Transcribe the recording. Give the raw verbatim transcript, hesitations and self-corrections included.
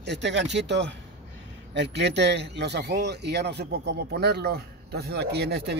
Este ganchito, el cliente lo zafó y ya no supo cómo ponerlo. Entonces aquí en este